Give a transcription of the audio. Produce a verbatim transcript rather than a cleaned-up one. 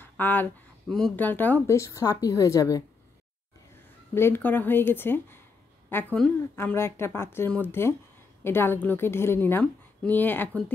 আর মুগ ডালটাও বেশ ফ্লাফি হয়ে যাবে। ব্লেন্ড করা হয়ে গেছে। এখন আমরা একটা পাত্রের মধ্যে এই ডালগুলোকে ঢেলে নিলাম। নিয়ে এখন।